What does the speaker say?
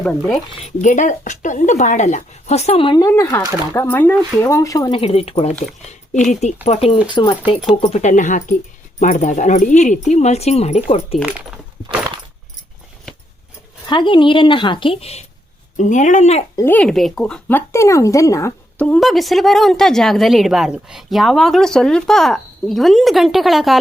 ಬಂದರೆ ಗಿಡ ಅಷ್ಟೊಂದು ಬಾಡಲ್ಲ. ಹೊಸ ಮಣ್ಣನ್ನು ಹಾಕಿದಾಗ ಮಣ್ಣು ತೇವಾಂಶವನ್ನು ಹಿಡಿದಿಟ್ಕೊಳ್ಳುತ್ತೆ. ಈ ರೀತಿ ಪಾಟಿಂಗ್ ಮಿಕ್ಸು ಮತ್ತು ಕೋಕೋಪಿಟನ್ನು ಹಾಕಿ ಮಾಡಿದಾಗ ನೋಡಿ, ಈ ರೀತಿ ಮಲ್ಚಿಂಗ್ ಮಾಡಿ ಕೊಡ್ತೀವಿ. ಹಾಗೆ ನೀರನ್ನು ಹಾಕಿ ನೆರಳನ್ನಲ್ಲೇ ಇಡಬೇಕು. ಮತ್ತು ನಾವು ಇದನ್ನು ತುಂಬ ಬಿಸಿಲು ಬರುವಂಥ ಜಾಗದಲ್ಲಿ ಇಡಬಾರ್ದು. ಯಾವಾಗಲೂ ಸ್ವಲ್ಪ 1 ಗಂಟೆಗಳ ಕಾಲ.